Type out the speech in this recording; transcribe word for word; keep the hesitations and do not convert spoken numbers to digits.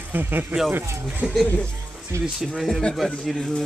Yo, see this shit right here? We about to get it hood.